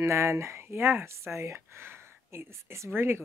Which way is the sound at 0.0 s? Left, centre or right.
Right.